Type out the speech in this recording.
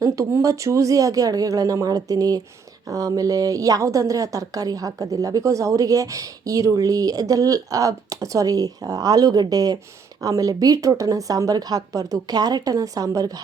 ನಾನು ತುಂಬ ಚೂಸಿಯಾಗಿ ಅಡುಗೆಗಳನ್ನು ಮಾಡ್ತೀನಿ. ಆಮೇಲೆ ಯಾವುದಂದ್ರೆ ಆ ತರಕಾರಿ ಹಾಕೋದಿಲ್ಲ. Because ಅವರಿಗೆ ಈರುಳ್ಳಿ ಇದೆಲ್ಲ, ಸಾರಿ, ಆಲೂಗಡ್ಡೆ, ಆಮೇಲೆ ಬೀಟ್ರೂಟನ್ನು ಸಾಂಬಾರಿಗೆ ಹಾಕಬಾರ್ದು, ಕ್ಯಾರೆಟನ್ನು ಸಾಂಬಾರಿಗೆ.